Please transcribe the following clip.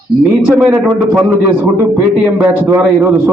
నీచమైనటువంటి పనులు చేసుకుంటూ పేటీఎం బ్యాచ్ ద్వారా ఈరోజు.